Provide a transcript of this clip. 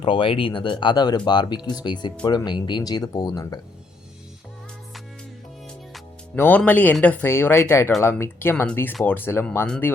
Provide ചെയ്യുന്നത്. അത് അവർ barbecue space ഇപ്പോഴും മെയിൻറ്റെയിൻ ചെയ്ത് പോകുന്നുണ്ട്. നോർമലി എന്റെ ഫേവറേറ്റ് ആയിട്ടുള്ള മിക്ക മന്തി സ്പോട്ട്സിലും മന്തി